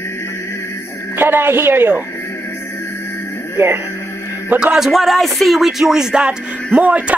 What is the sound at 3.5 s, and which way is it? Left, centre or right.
Speech, right.